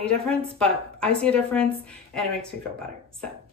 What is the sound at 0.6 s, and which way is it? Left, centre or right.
A woman's voice, centre.